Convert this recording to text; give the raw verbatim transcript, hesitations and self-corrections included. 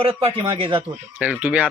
परत पाठीमागे जात होतं. नाही, तुम्ही.